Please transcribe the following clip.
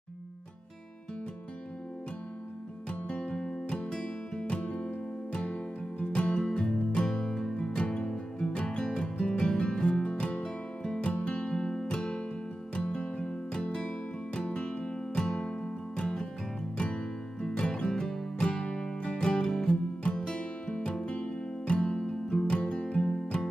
(no speech)